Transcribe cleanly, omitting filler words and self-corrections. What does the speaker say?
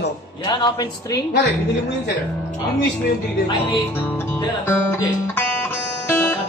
Yan, open string. Ngari, binili mo yun, sir. Yun mismo yung binili mo. Ay, hindi. Hindi.